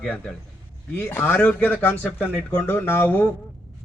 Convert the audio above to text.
ಅಂತೇಳಿ. ಈ ಆರೋಗ್ಯದ ಕಾನ್ಸೆಪ್ಟ್ ಅನ್ನು ಇಟ್ಕೊಂಡು ನಾವು.